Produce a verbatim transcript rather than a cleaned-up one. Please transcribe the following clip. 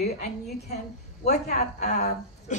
And you can work out uh,